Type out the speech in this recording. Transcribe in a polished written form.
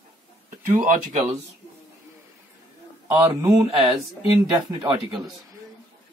Two articles are known as indefinite articles.